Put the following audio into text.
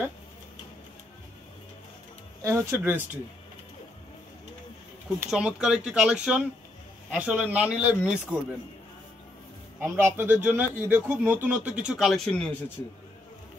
এ হচ্ছে ড্রেসটি, খুব চমৎকার একটি কালেকশন, আসলে না নিলে মিস করবেন। আমরা আপনাদের জন্য ঈদে খুব নতুনত্ব কিছু কালেকশন নিয়ে এসেছি।